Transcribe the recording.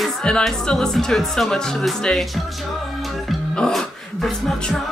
And I still listen to it so much to this day. Oh, that's my.